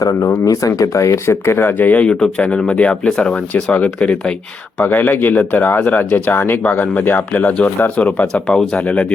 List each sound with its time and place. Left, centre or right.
0.3 s speech: left
1.8 s speech: left
2.6 s speech: left
6.7 s speech: left
8.4 s speech: centre